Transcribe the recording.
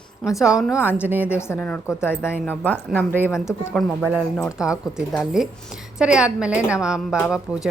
So ಅವನು ಆಂಜನೇಯ ದೇವಸ್ಥಾನ ನೋಡ್ಕೋತಾ ಇದ್ದ ಇನ್ನೊಬ್ಬ. ನಮ್ಮ ರೇವಂತು ಕುತ್ಕೊಂಡು ಮೊಬೈಲಲ್ಲಿ ನೋಡ್ತಾ ಕೂತಿದ್ದ ಅಲ್ಲಿ. ಸರಿ, ಆದಮೇಲೆ ನಮ್ಮ ಬಾವ ಪೂಜೆ.